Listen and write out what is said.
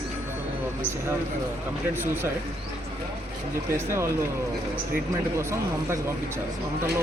She have committed suicide అని చెప్పేస్తే వాళ్ళు ట్రీట్మెంట్ కోసం మమతకు పంపించారు. మమతలో.